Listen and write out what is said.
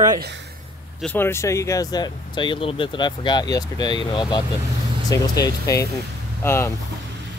All right, just wanted to show you guys that, tell you a little bit that I forgot yesterday, you know, about the single stage painting.